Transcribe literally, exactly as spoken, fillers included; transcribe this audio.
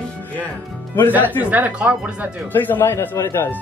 Yeah. What does that, that do? Is that a car? What does that do? Please enlighten us what it does.